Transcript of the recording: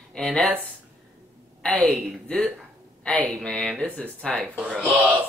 And that's, hey, man, this is tight for real.